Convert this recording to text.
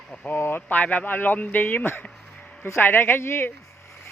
โอ้โหไปแบบอารมณ์ดีมากสงสัยได้แค่ยี่